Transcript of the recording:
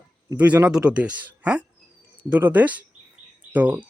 দুইজনা দুটো দেশ, হ্যাঁ, দুটো দেশ। তো।